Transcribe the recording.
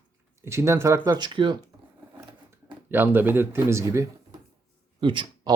İçinden taraklar çıkıyor. Yanında belirttiğimiz gibi 3,